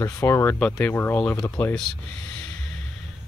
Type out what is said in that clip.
Forward, but they were all over the place.